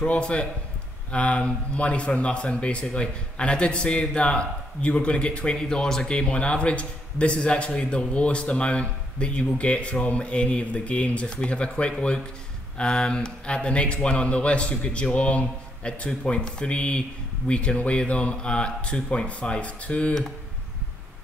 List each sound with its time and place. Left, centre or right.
0.0 s a man's voice: centre